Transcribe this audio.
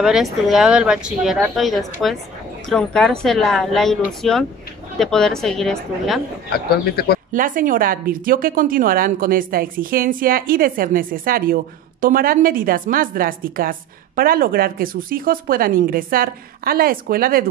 Haber estudiado el bachillerato y después truncarse la ilusión de poder seguir estudiando. Actualmente, la señora advirtió que continuarán con esta exigencia y, de ser necesario, tomarán medidas más drásticas para lograr que sus hijos puedan ingresar a la Escuela de